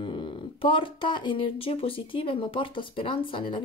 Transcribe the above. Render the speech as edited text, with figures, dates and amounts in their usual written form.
Porta energie positive, ma porta speranza nella vita.